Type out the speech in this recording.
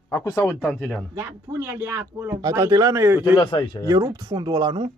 Acum s-aude tanti Ileana. Da, pune-le acolo. Hai, tanti Ileana, e rupt fundul ăla, nu?